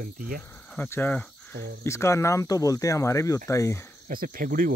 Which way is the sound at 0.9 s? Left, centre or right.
Left.